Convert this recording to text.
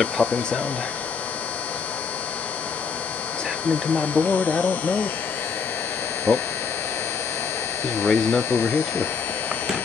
Popping sound. What's happening to my board? I don't know. Oh, it's raising up over here too.